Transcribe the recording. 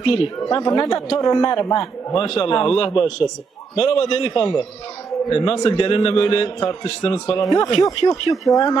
Biri. Bak bunlar da torunlarım ha. Maşallah, Allah bağışlasın. Merhaba delikanlı. Nasıl gelinle böyle tartıştınız falan? Yok yok yok yok. Yok.